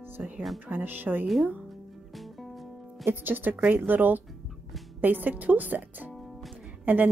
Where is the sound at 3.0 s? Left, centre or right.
Right.